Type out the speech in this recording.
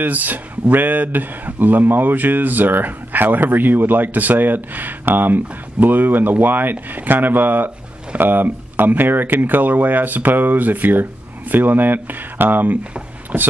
Red Limoges, or however you would like to say it, blue and the white, kind of a American colorway, I suppose, if you're feeling that.